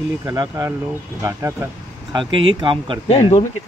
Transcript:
कलाकार लोग घाटा खा के ही काम करते हैं। इंदौर में।